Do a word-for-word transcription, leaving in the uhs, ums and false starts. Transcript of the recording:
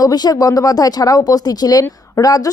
অভিষেক বন্দ্যোপাধ্যায় ছাড়াও উপস্থিত ছিলেন রাজ্য।